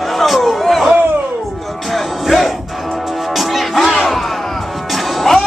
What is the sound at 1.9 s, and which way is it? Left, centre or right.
Music, centre.